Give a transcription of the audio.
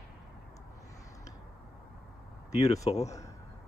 Beautiful.